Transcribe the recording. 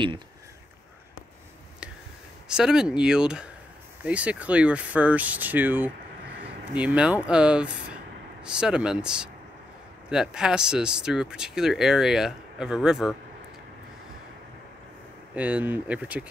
Sediment yield basically refers to the amount of sediments that passes through a particular area of a river in a particular